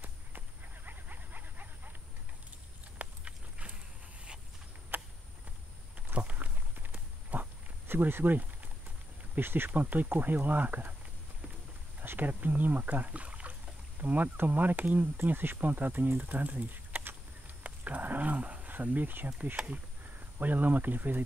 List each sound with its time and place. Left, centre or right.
0.8 s dog: right
3.0 s horse: right
4.9 s a sound: right
6.1 s walk: right
7.9 s speech: right
9.7 s speech: right
12.0 s speech: right
17.6 s a sound: right
19.4 s speech: right